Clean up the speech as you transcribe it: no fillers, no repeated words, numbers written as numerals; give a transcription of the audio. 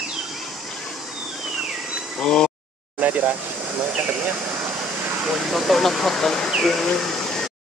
អូណែទៀតហើយមើលកាត់តែនេះ។ មួយទៅនៅថតដល់។